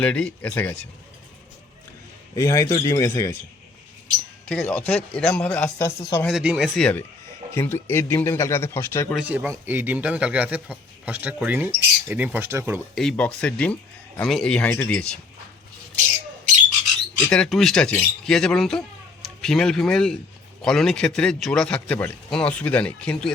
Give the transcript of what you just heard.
Already এসে গেছে, এই হাঁড়িতেও ডিম এসে গেছে, ঠিক আছে। অতএব এরমভাবে আস্তে আস্তে সব হাঁড়িতে ডিম এসে যাবে। কিন্তু এই ডিমটা আমি কালকে রাতে ফস্টার করেছি এবং এই ডিমটা আমি কালকে রাতে ফস্টার করিনি, এই ডিম ফস্টার করবো। এই বক্সের ডিম আমি এই হাঁড়িতে দিয়েছি। এতে একটা টুইস্ট আছে, কী আছে বলুন তো? ফিমেল ফিমেল কলোনির ক্ষেত্রে জোড়া থাকতে পারে, কোনো অসুবিধা নেই, কিন্তু।